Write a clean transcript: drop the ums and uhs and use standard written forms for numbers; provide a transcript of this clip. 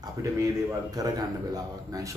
අපිට මේ දේවල් කරගන්න වෙලාවක් නැහැ.